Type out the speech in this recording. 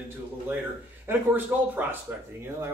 Into a little later. And of course, gold prospecting. You know, I